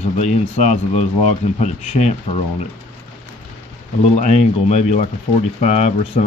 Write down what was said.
Of the insides of those logs and put a chamfer on it. A little angle, maybe like a 45 or something.